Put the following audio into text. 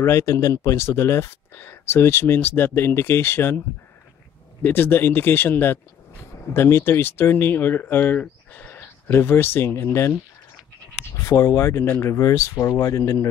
Right and then points to the left. So which means that the indication, it is the indication that the meter is turning or reversing, and then forward and then reverse, forward and then